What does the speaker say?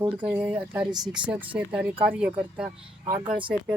થોડ કરે, તારી શિક્ષક છે, તારી કાર્યકર્તા આગળ છે.